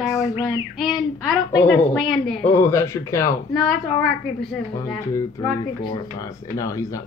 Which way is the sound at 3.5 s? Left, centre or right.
Centre.